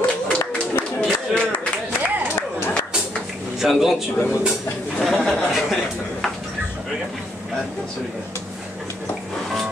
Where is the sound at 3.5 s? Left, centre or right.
Centre.